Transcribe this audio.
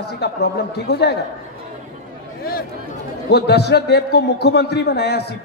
का प्रॉब्लम ठीक हो जाएगा? वो दशरथ देव को मुख्यमंत्री बनाया।